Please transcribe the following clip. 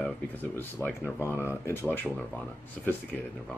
because it was like nirvana, intellectual nirvana, sophisticated nirvana.